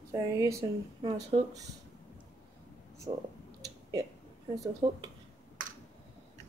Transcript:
So here's some nice hooks. Here's a hook.